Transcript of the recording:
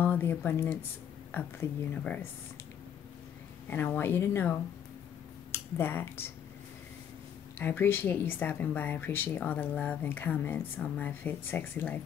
All the abundance of the universe. And I want you to know that I appreciate you stopping by. I appreciate all the love and comments on my Fit Sexy Life.